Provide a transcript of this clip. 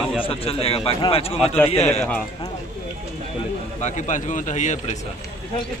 सब चल जाएगा, बाकी पाँच को में तो है। हाँ, बाकी पाँच को में तो है प्रेशर।